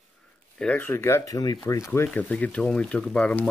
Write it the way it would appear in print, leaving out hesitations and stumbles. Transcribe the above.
It actually got to me pretty quick. I think it told me it took about a month.